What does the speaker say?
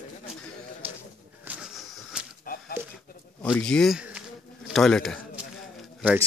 और ये टॉयलेट है राइट।